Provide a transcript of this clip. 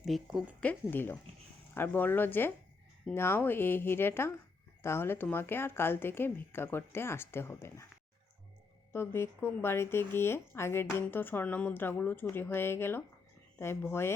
ভিক্ষুককে দিল আর বলল যে নাও এই হিরেটা, তাহলে তোমাকে আর কাল থেকে ভিক্ষা করতে আসতে হবে না। তো ভিক্ষুক বাড়িতে গিয়ে আগের দিন তো স্বর্ণমুদ্রাগুলো চুরি হয়ে গেল, তাই ভয়ে।